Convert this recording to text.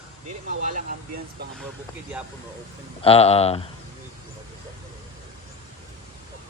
Dili mawalang ambience pa nga mga bukid yapon mo open. Oo.